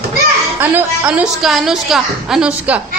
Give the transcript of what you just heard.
Anushka Anushka Anushka.